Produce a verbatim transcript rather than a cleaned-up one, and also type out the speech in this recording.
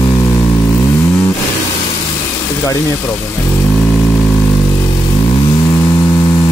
इस गाड़ी में ये प्रॉब्लम है।